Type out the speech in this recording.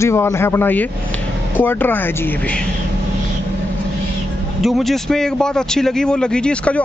वाहन है अपना ये क्वाड्रा है जी। ये भी जो मुझे इसमें एक बात अच्छी लगी वो लगी जी इसका जो